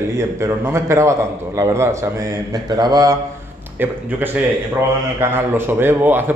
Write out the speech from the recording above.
Lien, pero no me esperaba tanto, la verdad. O sea, me esperaba, yo qué sé, he probado en el canal los Ovevo, hace